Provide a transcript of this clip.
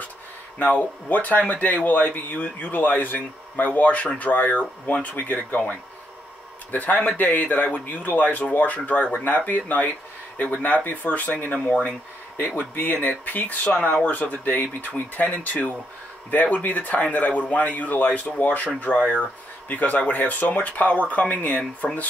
Now, what time of day will I be utilizing my washer and dryer once we get it going? The time of day that I would utilize the washer and dryer would not be at night. It would not be first thing in the morning. It would be in that peak sun hours of the day between 10 and 2. That would be the time that I would want to utilize the washer and dryer, because I would have so much power coming in from the